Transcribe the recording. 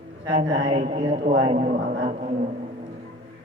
Sana ay kinatuwa niyo ang aking.